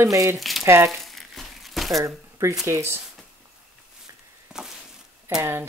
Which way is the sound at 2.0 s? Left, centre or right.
Right.